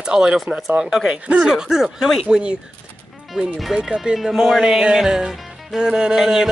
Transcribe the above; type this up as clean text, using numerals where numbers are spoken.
That's all I know from that song. Okay. No. No, wait. When you wake up in the morning and you